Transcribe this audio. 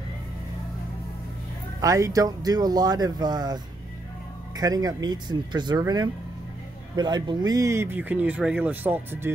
I don't do a lot of cutting up meats and preserving them, but I believe you can use regular salt to do